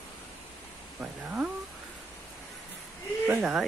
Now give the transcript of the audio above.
Voilà. Voilà.